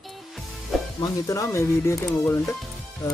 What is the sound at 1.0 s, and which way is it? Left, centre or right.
Speech, left.